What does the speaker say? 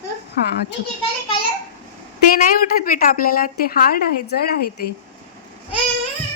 हां, अच्छा. ते नाही उठत बेटा आपल्याला, ते हार्ड आहे, जड आहे ते.